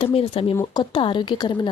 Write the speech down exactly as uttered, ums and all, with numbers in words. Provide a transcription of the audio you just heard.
సమయము. కొత్త ఆరోగ్యకరమైన.